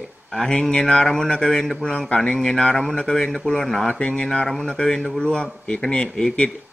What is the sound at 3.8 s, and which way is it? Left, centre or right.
Speech, centre.